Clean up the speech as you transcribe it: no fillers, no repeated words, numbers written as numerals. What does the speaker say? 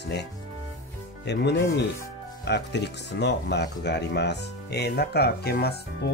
ね。胸にアークテリクスのマークがあります。中開けますと、